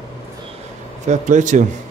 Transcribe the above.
Fair play to him.